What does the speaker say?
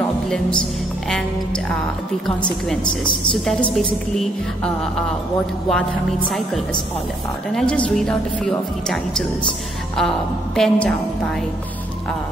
Problems and the consequences. So that is basically what Wad Hameed cycle is all about. And I'll just read out a few of the titles penned down by